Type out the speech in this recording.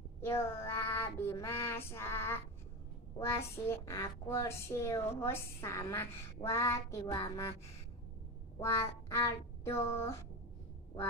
Illa bima syaa. Wasi'a kursiyyuhus samawati wal ardu.